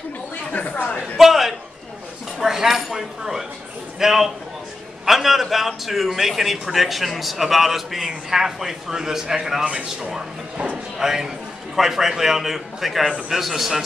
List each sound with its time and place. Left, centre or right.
0.5 s a woman's voice: left
1.1 s a sound: centre
2.3 s dishes: centre
4.0 s a man's voice: centre